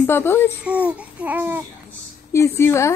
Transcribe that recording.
Bubbles? Yes, you are.